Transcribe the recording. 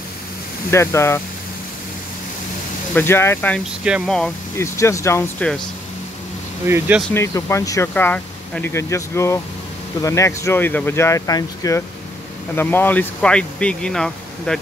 That the Berjaya Times Square Mall is just downstairs. So you just need to punch your card and you can just go to the next door is the Berjaya Times Square, and the mall is quite big enough that